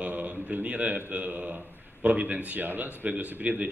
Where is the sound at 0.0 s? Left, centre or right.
Right.